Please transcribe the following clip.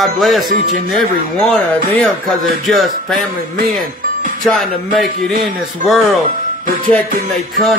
Bless each and every one of them, because they're just family men trying to make it in this world, protecting their country.